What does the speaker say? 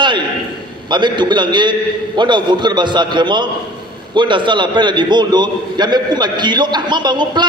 Ba me tubila nge, kwenda vutuka na ba sacrement, kwenda sala appel na dibundu, ya me kuma kilo, ah, mambu yango mpila